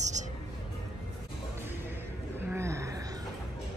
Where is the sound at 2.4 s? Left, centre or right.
Centre.